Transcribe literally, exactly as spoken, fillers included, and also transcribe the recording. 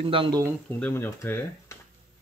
신당동 동대문 옆에.